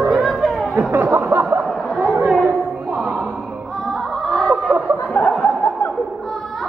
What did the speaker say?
Then there's Claw.